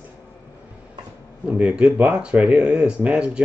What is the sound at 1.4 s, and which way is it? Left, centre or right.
Speech, centre.